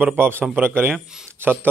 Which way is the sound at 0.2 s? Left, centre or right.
Right.